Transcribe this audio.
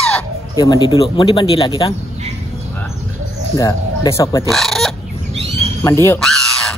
Yuk mandi dulu. Mau dimandi lagi, Kang? Enggak, besok berarti. Mandi yuk.